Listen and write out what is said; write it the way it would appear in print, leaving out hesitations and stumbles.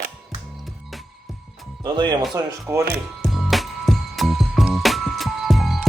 Додаємо соняшникову олію.